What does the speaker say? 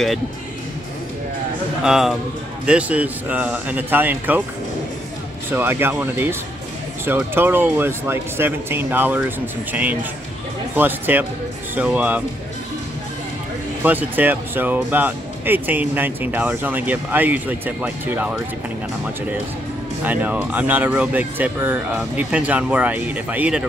Good. This is an Italian Coke. So I got one of these. So total was like $17 and some change, plus tip. So plus a tip, so about $18, $19. I usually tip like $2 depending on how much it is. I know I'm not a real big tipper. Depends on where I eat. If I eat at a